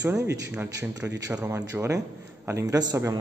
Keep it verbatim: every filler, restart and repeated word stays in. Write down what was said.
Vicino al centro di Cerro Maggiore. All'ingresso abbiamo